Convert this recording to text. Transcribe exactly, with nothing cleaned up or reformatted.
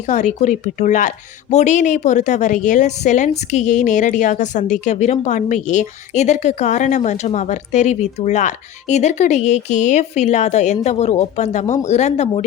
அதிகாரி குறிப்பிட்டுள்ளார். புடினை பொறுத்தவரையில் செலன்ஸ்கியை நேரடியாக சந்திக்க விரும்பாண்மையே இதற்கு காரணம் என்றும் அவர் தெரிவித்துள்ளார். இதற்கிடையே கியேவ் இல்லாத எந்தவொரு ஒப்பந்தமும் இறந்த.